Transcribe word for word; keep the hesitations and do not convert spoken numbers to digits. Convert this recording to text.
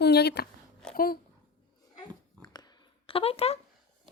공 여기 있다. 공. 가볼까?